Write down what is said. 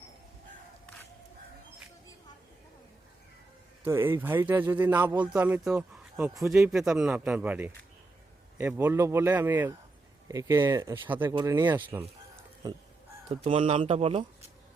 তো এই ভাইটা যদি না বলতো আমি তো খুঁজেই পেতাম না আপনার বাড়ি। এ বললো বলে আমি একে সাথে করে নিয়ে আসলাম। তো তোমার নামটা বলো।